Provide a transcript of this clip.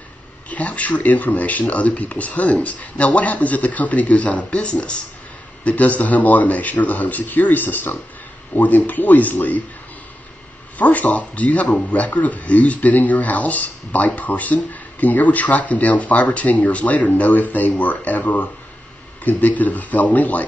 Capture information in other people's homes. Now, what happens if the company goes out of business that does the home automation or the home security system, or the employees leave? First off, do you have a record of who's been in your house by person? Can you ever track them down 5 or 10 years later and know if they were ever convicted of a felony, like